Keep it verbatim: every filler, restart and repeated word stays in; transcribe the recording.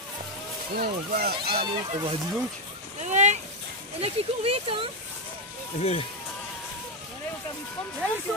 On va aller. On va, dis donc. Ouais, il y en a qui courent vite, hein. Mais... Allez, on va faire du trente.